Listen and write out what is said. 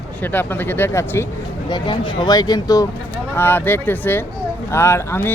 সেটা আপনাদেরকে দেখাচ্ছি। দেখেন সবাই কিন্তু দেখতেছে। আর আমি